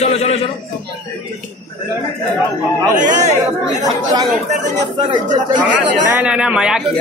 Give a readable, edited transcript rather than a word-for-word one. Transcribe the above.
चलो चलो चलो। नहीं नहीं नहीं, मजाक किया।